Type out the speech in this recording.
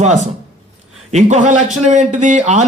విశ్వాసం. ఇంకొక లక్షణం ఏంటిది?